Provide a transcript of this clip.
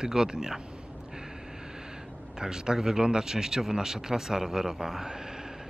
Tygodnia. Także tak wygląda częściowo nasza trasa rowerowa.